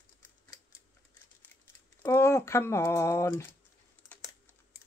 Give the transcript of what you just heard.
Oh, come on.